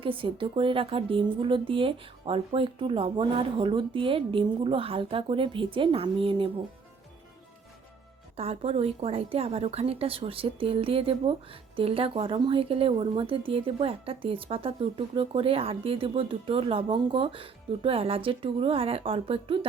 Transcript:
সেদ্ধ করে রাখা ডিমগুলো দিয়ে অল্প একটু লবণ আর হলুদ দিয়ে ডিমগুলো হালকা করে ভেজে নামিয়ে নেব। তারপর ওই কড়াইতে আবার ওখানে একটা সর্ষের তেল দিয়ে দেব। তেলটা গরম হয়ে গেলে ওর মধ্যে দিয়ে দেবো একটা তেজপাতা দু টুকরো করে, আর দিয়ে দেবো দুটো লবঙ্গ, দুটো এলাচের টুকরো আর অল্প একটু।